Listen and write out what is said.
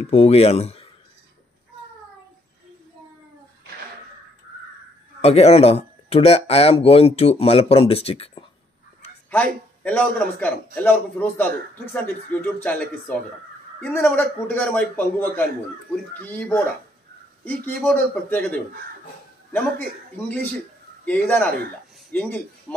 പോവുകയാണ്. ഓക്കെ ആണോ? Today I am going to Malappuram district. Hi, എല്ലാവർക്കും നമസ്കാരം. എല്ലാവർക്കും Firoz Dadu tricks and tips YouTube ചാനലിലേക്ക് സ്വാഗതം. ഇന്ന് നമ്മുടെ കൂട്ടുകാരുമായി പങ്കുവെക്കാൻ പോകുന്നത് ഒരു കീബോർഡാണ്. ഈ കീബോർഡ് ഒരു പ്രത്യേകതയുണ്ട്. നമുക്ക് ഇംഗ്ലീഷിൽ എഴുതാൻ അറിയില്ല എങ്കിൽ